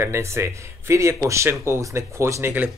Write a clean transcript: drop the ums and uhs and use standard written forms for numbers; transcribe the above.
करने से फिर ये क्वेश्चन को उसने खोजने के लिए।